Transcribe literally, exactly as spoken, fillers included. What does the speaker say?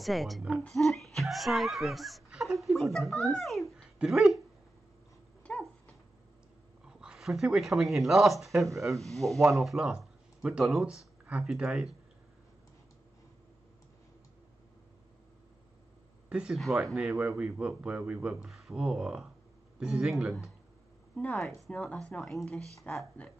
Said. Cyprus. We survived! Did we? Just. I think we're coming in last, one off last. McDonald's, happy days. This is right near where we were, where we were before. This is England. No, it's not. That's not English. That look.